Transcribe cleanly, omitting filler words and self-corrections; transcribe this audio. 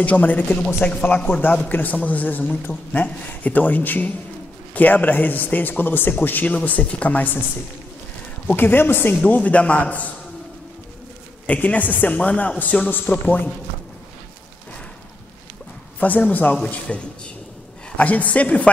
De uma maneira que ele não consegue falar acordado, porque nós estamos às vezes muito, né? Então a gente quebra a resistência, quando você cochila, você fica mais sensível. O que vemos sem dúvida, amados, é que nessa semana o Senhor nos propõe fazermos algo diferente. A gente sempre faz.